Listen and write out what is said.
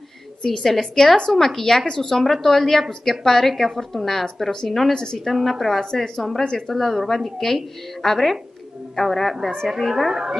Si se les queda su maquillaje, su sombra todo el día, pues qué padre, qué afortunadas. Pero si no, necesitan una prebase de sombras y esta es la de Urban Decay. Abre, ahora ve hacia arriba.